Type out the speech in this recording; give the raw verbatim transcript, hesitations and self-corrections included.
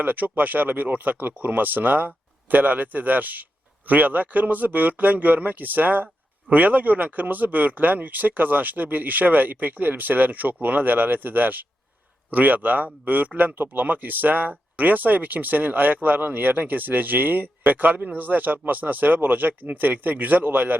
Çok başarılı bir ortaklık kurmasına delalet eder. Rüyada kırmızı böğürtlen görmek ise, rüyada görülen kırmızı böğürtlen yüksek kazançlı bir işe ve ipekli elbiselerin çokluğuna delalet eder. Rüyada böğürtlen toplamak ise rüya sahibi kimsenin ayaklarının yerden kesileceği ve kalbinin hızla çarpmasına sebep olacak nitelikte güzel olaylar.